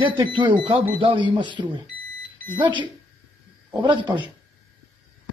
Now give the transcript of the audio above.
Detektuje u kablu da li ima struje. Znači, obrati pažnju.